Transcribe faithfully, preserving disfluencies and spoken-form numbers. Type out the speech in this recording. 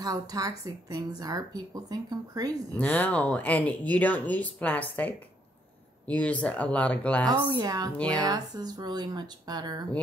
How toxic things are. People think I'm crazy. No, and you don't use plastic. You use a lot of glass. Oh, yeah. Yeah. Glass is really much better.